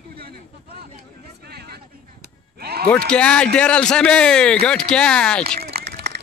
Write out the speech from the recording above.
Good catch, Daryl Sammy. Good catch.